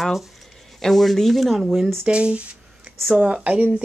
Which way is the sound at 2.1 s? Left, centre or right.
Right.